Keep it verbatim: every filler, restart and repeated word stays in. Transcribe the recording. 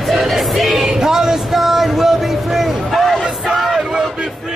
To the sea. Palestine will be free. Palestine will be free.